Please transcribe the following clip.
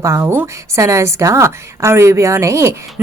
ပါဘူး။ Sanders က အာရေဗျနဲ့